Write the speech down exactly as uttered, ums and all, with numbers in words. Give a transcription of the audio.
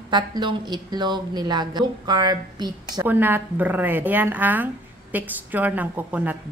Tatlong itlog nilaga, low carb pizza, coconut bread. Ayan ang texture ng coconut.